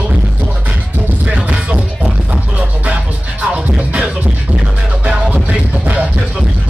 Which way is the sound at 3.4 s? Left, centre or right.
Right.